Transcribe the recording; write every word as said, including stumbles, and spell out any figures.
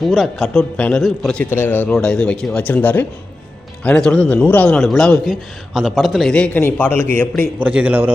பூரா cut out banner புரட்சித் தலைவரோட இது வைக்க வச்சுருந்தார். அதனைத் தொடர்ந்து இந்த நூறாவது நாள் விழாவுக்கு அந்த படத்தில் இதயக்கனி பாடலுக்கு எப்படி புரட்சித் தலைவர்.